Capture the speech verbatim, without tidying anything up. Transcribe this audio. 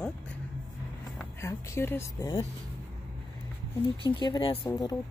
Look, how cute is this? And you can give it as a little